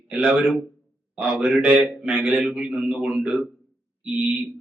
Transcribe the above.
എല്ലാവരും അവരുടെ മേഖലകളിൽ നിന്നുകൊണ്ട് ഈ